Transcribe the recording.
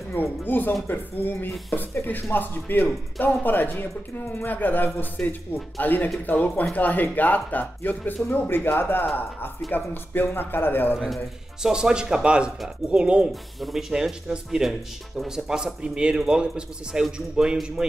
Meu, usa um perfume, você tem aquele chumaço de pelo, dá uma paradinha, porque não é agradável você, tipo, ali naquele calor com aquela regata e outra pessoa não é obrigada a ficar com os pelos na cara dela, né, velho? Só dica básica, o roll-on normalmente é antitranspirante, então você passa primeiro, logo depois que você saiu de um banho de manhã.